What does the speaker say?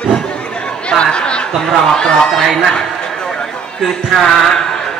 បាទ កម្រក្រក្រៃណាស់ គឺថា។